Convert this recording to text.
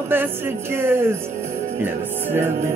Messages. Level 7.